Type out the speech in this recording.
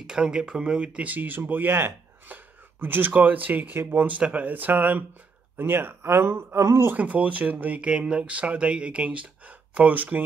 Can get promoted this season, but yeah, we just got to take it one step at a time. And yeah, I'm looking forward to the game next Saturday against Forest Green.